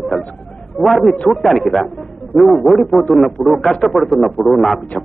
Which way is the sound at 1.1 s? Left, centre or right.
Centre.